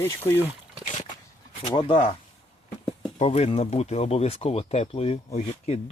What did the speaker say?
Вода повинна бути обов'язково теплою. Огірки.